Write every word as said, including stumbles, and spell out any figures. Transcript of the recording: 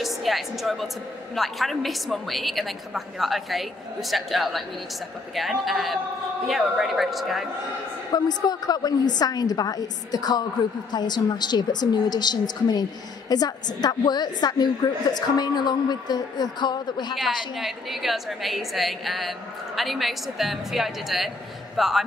Just, yeah, it's enjoyable to like kind of miss one week and then come back and be like, okay, we've stepped up, like we need to step up again. Um, but yeah, we're really ready to go. When we spoke about when you signed about it's the core group of players from last year, but some new additions coming in. Has that, that worked, that new group that's coming along with the, the core that we had last year? yeah, No, the new girls are amazing. Um, I knew most of them, a few I didn't, but I'm